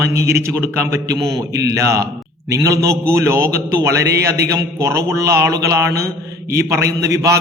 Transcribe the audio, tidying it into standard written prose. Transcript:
അംഗീകരിച്ചു കൊടുക്കാൻ പറ്റുമോ? ഇല്ല. നിങ്ങൾ നോക്കൂ, ലോകത്ത് വളരെയധികം കുറവുള്ള ആളുകളാണ് ഈ പറയുന്ന വിഭാഗം.